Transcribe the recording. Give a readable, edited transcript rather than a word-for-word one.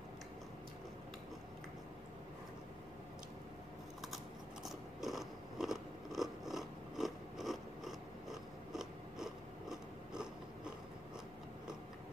(no speech)